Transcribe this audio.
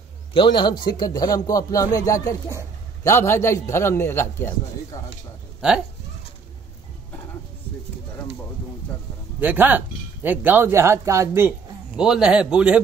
क्यों ना हम सिख धर्म को अपना में जाकर के क्या फायदा इस धर्म में रह के हम सही कहा साहब। है? सिख धर्म बहुत ऊंचा धर्म। देखा, एक गांव देहात का आदमी बोल रहे बूढ़े।